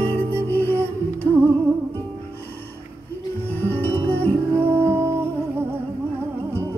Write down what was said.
Verde viento, verde rama.